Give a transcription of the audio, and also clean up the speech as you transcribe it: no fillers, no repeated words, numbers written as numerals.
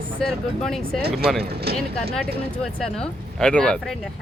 Sir, good morning sir. Good morning. నేను కర్ణాటక నుంచి వచ్చాను. హైదరాబాద్. ఫ్రెండ్.